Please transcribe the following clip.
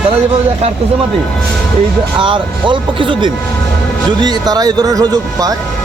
তারা যেভাবে কাটতেছে মাটি, এই যে আর অল্প কিছুদিন যদি তারা এই ধরনের সুযোগ পায়।